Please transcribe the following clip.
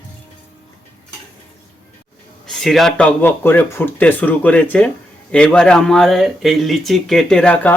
শিরা টকবক করে ফুটতে শুরু করেছে। এবারে আমার এই লিচি কেটে রাখা।